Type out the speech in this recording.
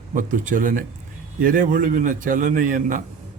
ಮತ್ತು ಚಲನೆ. ಎರೆಹುಳುವಿನ ಚಲನೆಯನ್ನು.